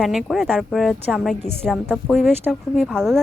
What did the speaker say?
ভ্যানে করে তারপরে হচ্ছে আমরা গেছিলাম। তা পরিবেশটা খুবই ভালো।